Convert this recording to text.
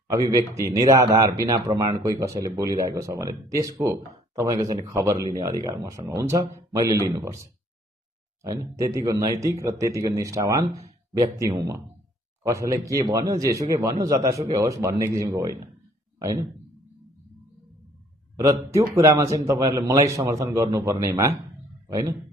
अभिव्यक्ति निराधार बिना प्रमाण कोही कसैले बोलिरहेको छ भने त्यसको तपाईँको चाहिँ खबर लिने अधिकार मसँग हुन्छ, मैले लिनुपर्छ, हैन। त्यतिको नैतिक र त्यतिको निष्ठावान व्यक्ति हुँ म। कसैले के भन्यो, जेसुकै भन्यो, जतासुकै होस् भन्ने किसिमको होइन, हैन। र त्यो कुरामा चाहिँ तपाईहरुले मलाई समर्थन गर्नुपर्नेमा, हैन।